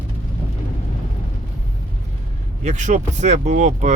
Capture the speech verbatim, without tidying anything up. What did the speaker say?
Якщо б це було б.